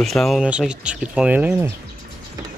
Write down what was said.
Ruslan, obunachilar chiqib ketib qolmanglar yana.